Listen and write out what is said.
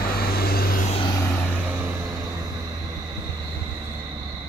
(no speech)